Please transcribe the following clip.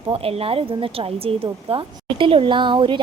അപ്പോൾ എല്ലാവരും ഇതൊന്ന് ട്രൈ ചെയ്ത് നോക്കുക. വീട്ടിലുള്ള ആ ഒരു